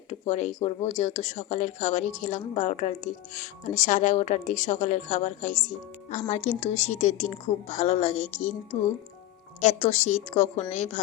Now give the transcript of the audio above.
একটু পরেই করব, যেহেতু সকালের খাবারই খেলাম 12টার দিক, মানে 11:30টার দিক সকালের খাবার খাইছি। আমার কিন্তু শীতের দিন খুব ভালো লাগে, কিন্তু এত শীত কখনোই ভালো।